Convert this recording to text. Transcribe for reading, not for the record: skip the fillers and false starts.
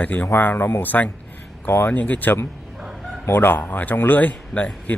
Thì hoa nó màu xanh, có những cái chấm màu đỏ ở trong lưỡi. Đấy, khi.